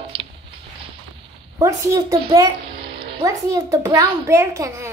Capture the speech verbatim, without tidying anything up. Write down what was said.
Let's see if the bear, let's see if the brown bear can handle.